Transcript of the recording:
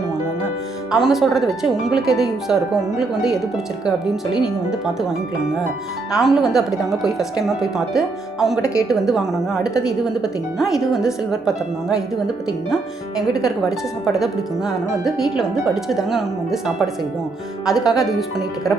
பண்ணுவாங்கங்க. அவங்க சொல்கிறத வச்சு உங்களுக்கு எது யூஸாக இருக்கும், உங்களுக்கு வந்து எது பிடிச்சிருக்கு அப்படின்னு சொல்லி நீங்கள் வந்து பார்த்து வாங்கிக்கலாங்க. நாங்களும் வந்து அப்படி தாங்க போய் ஃபஸ்ட் டைமாக போய் பார்த்து அவங்ககிட்ட கேட்டு வந்து வாங்கினாங்க. அடுத்தது இது வந்து பார்த்திங்கன்னா இது வந்து சில்வர் பாத்திரம் தாங்க. இது வந்து பார்த்திங்கன்னா எங்கள் வீட்டுக்காருக்கு வடித்த சாப்பாடு தான் பிடிக்குங்க. அதனால் வந்து வீட்டில் வந்து வடித்து தாங்க நாங்கள் வந்து சாப்பாடு செய்வோம். அதுக்காக அதை யூஸ் பண்ணிகிட்டு இருக்கிற.